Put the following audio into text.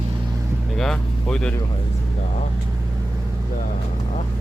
제가 보여드리도록 하겠습니다. 자.